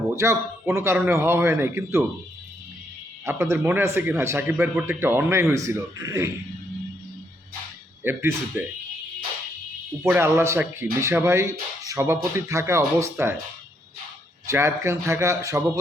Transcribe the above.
যাক, কোনো কারণে হওয়া হয় নাই, কিন্তু আপনাদের মনে আছে কিনা সাকিব ভাইয়ের প্রতি একটা অন্যায় হয়েছিল এফডিসিতে। উপরে আল্লাহ সাক্ষী, মিশা ভাই সভাপতি থাকা অবস্থায়, জায়েদ খান থাকা সভাপতি।